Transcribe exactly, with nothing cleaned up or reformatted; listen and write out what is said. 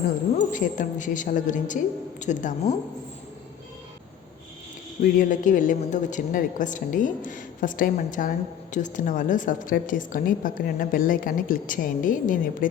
క్షేత్రం విశేషాల గురించి చూద్దాము. వీడియోలోకి వెళ్ళే ముందు ఒక చిన్న రిక్వెస్ట్ అండి. ఫస్ట్ టైం మన ఛానల్ చూస్తున్న వాళ్ళు సబ్స్క్రైబ్ చేసుకొని పక్కనే ఉన్న బెల్ ఐకాన్ని క్లిక్ చేయండి. నేను ఎప్పుడైతే